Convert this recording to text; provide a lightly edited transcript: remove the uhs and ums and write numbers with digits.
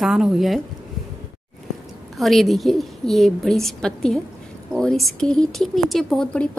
हो गया है। और ये देखिए, ये बड़ी सी पत्ती है और इसके ही ठीक नीचे बहुत बड़ी।